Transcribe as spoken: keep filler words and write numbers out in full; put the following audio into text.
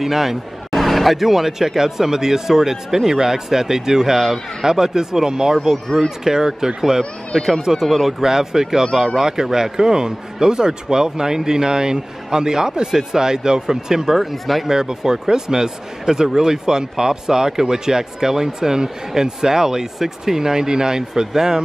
ninety-nine. I do want to check out some of the assorted spinny racks that they do have. How about this little Marvel Groot character clip that comes with a little graphic of uh, Rocket Raccoon? Those are twelve ninety-nine. On the opposite side, though, from Tim Burton's Nightmare Before Christmas is a really fun pop socket with Jack Skellington and Sally, sixteen ninety-nine for them.